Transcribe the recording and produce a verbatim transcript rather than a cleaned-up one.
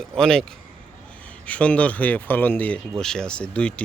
অনেক সুন্দর হয়ে ফলন দিয়ে বসে আছে দুইটি।